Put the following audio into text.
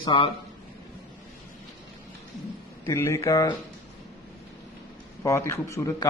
साथ तिल्ले का बहुत ही खूबसूरत।